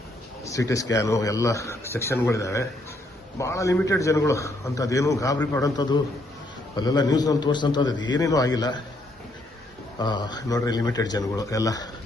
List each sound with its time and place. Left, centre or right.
0.4 s a man's voice: centre
10.0 s a man's voice: centre